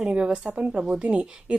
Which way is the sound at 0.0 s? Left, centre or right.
Right.